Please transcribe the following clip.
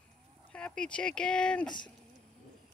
Happy chickens!